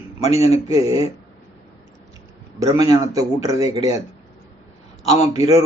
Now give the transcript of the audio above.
மனிதனுக்கு பிரம்மஞானத்தை ஊட்டுறதே கிடையாது. அவன் பிறர்.